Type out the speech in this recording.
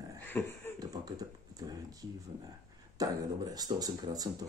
To pak je to je divné. Tak je dobré, 108krát jsem to.